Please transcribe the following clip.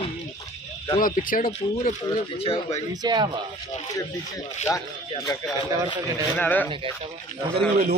थोड़ा पीछे हटो, पूरे पूरे पीछे आओ भाई, पीछे आओ, पीछे पीछे।